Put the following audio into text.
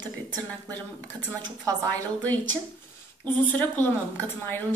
Tabii tırnaklarım katına çok fazla ayrıldığı için uzun süre kullanamadım. Katına ayrılınca.